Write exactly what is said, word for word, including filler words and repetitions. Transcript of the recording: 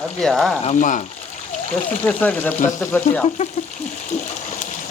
அப்படியா? ஆமாம். பெருசு பெருசாக இருக்குது, பத்து பத்தியா.